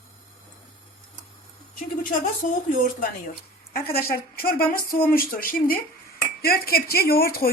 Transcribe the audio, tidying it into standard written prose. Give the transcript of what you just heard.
Çünkü bu çorba soğuk yoğurtlanıyor. Arkadaşlar, çorbamız soğumuştur. Şimdi 4 kepçe yoğurt koyuyoruz.